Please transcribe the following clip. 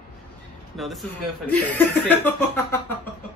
No, this is good for the kids to see.